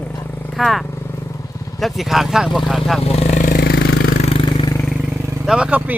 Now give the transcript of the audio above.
ค่ะ จักสิข้างทางบ่ข้างทางบ่ แต่ว่าเขาปี